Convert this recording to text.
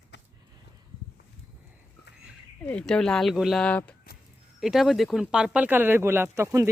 এটাও লাল গোলাপ। এটা আবার দেখুন পার্পল কালারের গোলাপ, তখন।